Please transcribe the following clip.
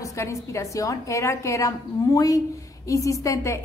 Buscar inspiración era que era muy insistente.